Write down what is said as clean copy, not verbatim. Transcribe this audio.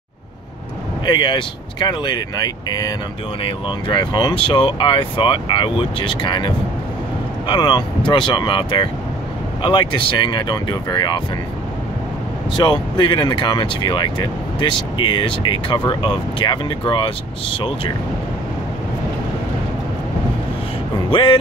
Hey guys, it's kind of late at night and I'm doing a long drive home, so I thought I would just kind of, I don't know, throw something out there. I like to sing, I don't do it very often. So leave it in the comments if you liked it. This is a cover of Gavin DeGraw's Soldier. When